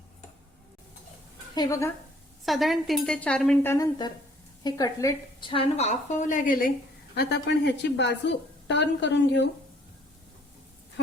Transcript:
हे बघा, साधारण 3 ते 4 मिनिटांनंतर हे कटलेट छान वाफवल्या गेले. आता आपण ह्याची बाजू टर्न करून घेऊ.